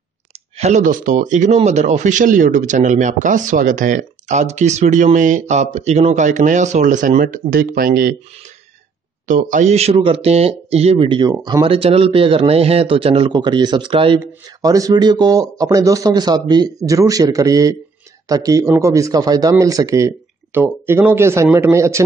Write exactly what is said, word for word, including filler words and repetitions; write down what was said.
Hello दोस्तों, IGNOU mother official YouTube channel में आपका स्वागत है। आज की इस वीडियो में आप इग्नू का एक नया सोल्ड असाइनमेंट देख पाएंगे। तो आइए शुरू करते हैं ये वीडियो। हमारे चैनल पे अगर नए हैं तो चैनल को करिए सब्सक्राइब और इस वीडियो को अपने दोस्तों के साथ भी ज़रूर शेयर करिए ताकि उनको भी इसका फ़ायदा मिल सके। तो इग्नू के असाइनमेंट में अच्छे।